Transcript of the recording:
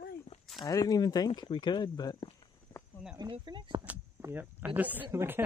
I didn't even think we could, but... Well, now we know for next time. Yep. I just look at.